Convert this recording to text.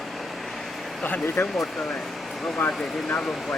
ตอน มีทั้งหมดเลยก็มาเสร็จที่น้ำลมไฟ